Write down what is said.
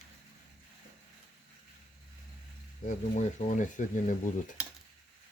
Я думаю, що вони сьогодні не будуть.